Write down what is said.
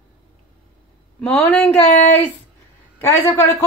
Morning, guys. Guys, I've got a